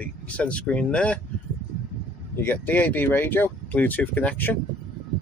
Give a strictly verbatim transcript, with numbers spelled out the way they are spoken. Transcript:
Center screen there. You get D A B radio, Bluetooth connection.